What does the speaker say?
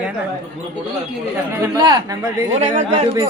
Number.